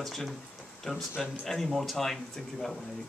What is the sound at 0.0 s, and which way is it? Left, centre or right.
Speech, centre.